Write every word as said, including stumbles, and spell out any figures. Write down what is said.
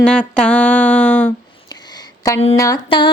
கண்ணாத்தா கண்ணாத்தா.